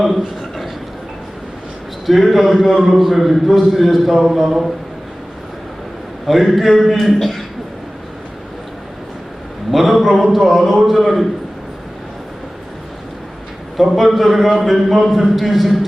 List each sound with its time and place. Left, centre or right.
2.0 s a man's voice: centre
6.2 s a man's voice: centre
9.7 s a man's voice: centre
13.7 s a man's voice: centre